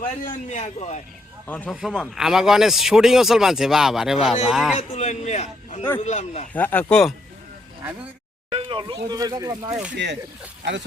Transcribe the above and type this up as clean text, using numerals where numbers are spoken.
সব সমান। আমাকে অনেক শুটিং চল মানছে, বাবা রে বাবা। হ্যাঁ, কো।